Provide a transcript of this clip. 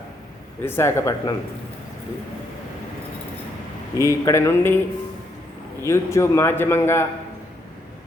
విశాఖపట్నం. ఇక్కడ నుండి యూట్యూబ్ మాధ్యమంగా.